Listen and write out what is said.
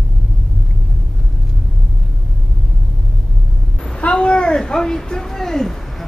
Howard, how are you doing?